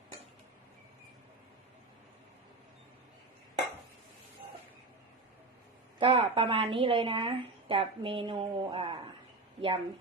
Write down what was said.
ก็ประมาณนี้เลยนะ กับเมนู ยำ